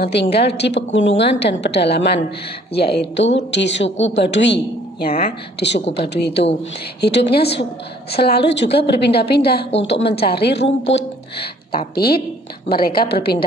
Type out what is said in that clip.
Tinggal di pegunungan dan pedalaman, yaitu di suku Baduy ya, di suku Baduy itu. Hidupnya selalu juga berpindah-pindah untuk mencari rumput. Tapi mereka berpindah.